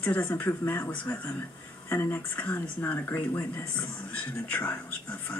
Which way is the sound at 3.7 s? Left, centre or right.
Centre.